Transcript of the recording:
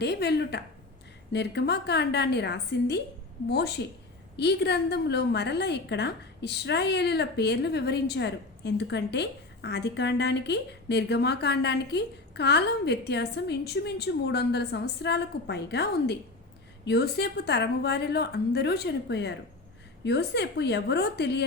వెళ్ళుట. నిర్గమకాండాన్ని రాసింది మోషే. ఈ గ్రంథంలో మరల ఇక్కడ ఇశ్రాయేలీయుల పేర్లు వివరించారు. ఎందుకంటే ఆదికాండానికి నిర్గమకాండానికి కాలం వ్యత్యాసం ఇంచుమించు 300 సంవత్సరాలకు పైగా ఉంది. యోసేపు తరము వారిలో అందరూ చనిపోయారు. యోసేపు ఎవరో తెలియని.